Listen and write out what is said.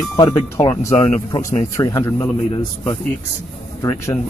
Quite a big tolerance zone of approximately 300 millimeters, both X direction.